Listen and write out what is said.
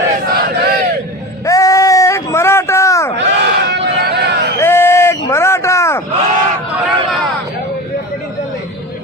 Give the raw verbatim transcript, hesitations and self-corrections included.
एक मराठा, एक मराठा.